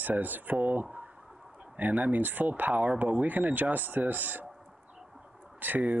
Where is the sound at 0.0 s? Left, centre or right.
Right.